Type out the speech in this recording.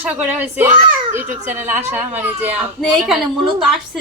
আশা করে হয়েছে ইউটিউব চ্যানেলে আসা, মানে যে আপনি এখানে মূলত আসছেন।